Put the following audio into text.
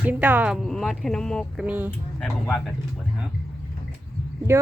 กินต่อมอดขนมมกก็มี ได้ผมว่ากระดูกบ่นะฮะ โย.